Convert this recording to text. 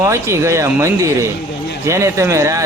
પહોંચી ગયા મંદિરે, જેને તમે રાહ.